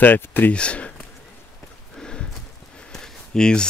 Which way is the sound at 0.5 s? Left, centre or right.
Centre.